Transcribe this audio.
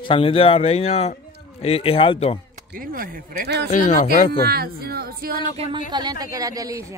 San Luis de la Reina es alto. Sí, no es fresco. Pero sí o no que es más, sí o no que es más caliente que las Delicias.